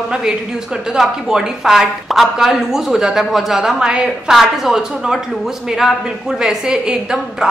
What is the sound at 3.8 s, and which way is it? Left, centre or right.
A woman's voice, centre.